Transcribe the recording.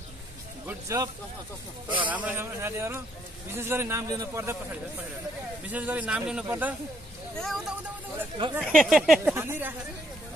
Good जब। राम्रो राम्रो साथीहरू, विशेष गरी नाम लिनु पर्दा पछाडि, विशेष गरी नाम लिनु पर्दा।